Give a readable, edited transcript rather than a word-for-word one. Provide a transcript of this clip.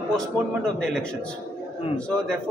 Postponement of the elections. So therefore.